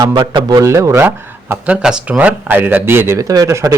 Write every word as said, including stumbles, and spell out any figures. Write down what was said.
নাম্বারটা বললে ওরা আপনার কাস্টমার আইডিটা দিয়ে দেবে। তবে এটা সঠিক।